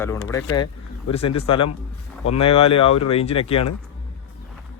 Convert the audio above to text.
സ്ഥലമാണ്. ഇവിടെയൊക്കെ ഒരു സെൻറ്റ് സ്ഥലം 1.25 ആ ഒരു റേഞ്ചിനൊക്കെയാണ്.